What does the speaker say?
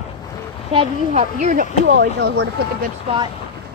Ted, you always know where to put the good spot.